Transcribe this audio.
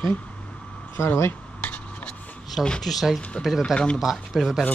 Okay, fire away. So just say a bit of a bed on the back, a bit of a bed on.